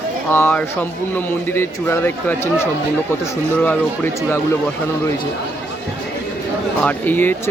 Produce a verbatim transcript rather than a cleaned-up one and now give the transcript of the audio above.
আর সম্পূর্ণ মন্দিরের চূড়াটা দেখতে পাচ্ছেন, সম্পূর্ণ কত সুন্দরভাবে ওপরে চূড়াগুলো বসানো রয়েছে। আর এই হচ্ছে।